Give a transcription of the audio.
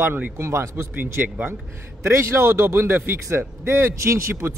Anului, cum v-am spus, prin CEC Bank, treci la o dobândă fixă de 5 și puțin.